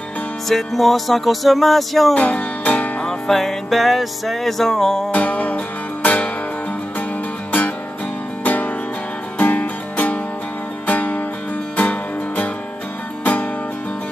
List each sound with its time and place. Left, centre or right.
0.5 s music: centre
2.1 s music: left
3.1 s music: centre
5.1 s music: left
8.5 s music: left